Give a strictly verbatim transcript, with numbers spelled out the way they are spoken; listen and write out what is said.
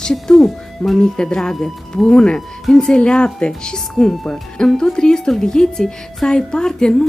Și tu, mămică dragă, bună, înțeleaptă și scumpă, în tot restul vieții să ai parte numai.